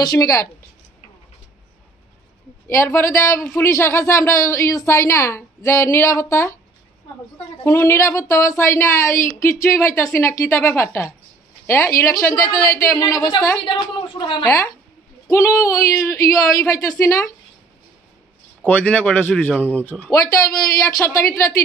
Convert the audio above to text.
দশমীঘাট। এরপরে পুলিশের কাছে আমরা চাই না যে নিরাপত্তা, কোনো নিরাপত্তাও চাই না, এই কিচ্ছুই পাইতাছি না। কিতা ব্যাপারটা? হ্যাঁ, ইলেকশন যাইতে যাইতে এমন অবস্থা। হ্যাঁ, কোনো ই পাইতেছি না। কয়দিনে কয়টা চুরি হয়েছে এখন পর্যন্ত? ওই তো এক সপ্তাহ ভিতরে।